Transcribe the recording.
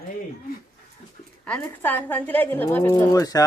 అని సంచిలే దీంట్లో. ఓ.